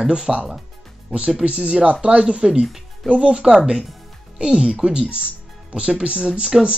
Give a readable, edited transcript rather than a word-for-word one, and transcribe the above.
Fala: você precisa ir atrás do Felipe, eu vou ficar bem. Enrico diz: você precisa descansar.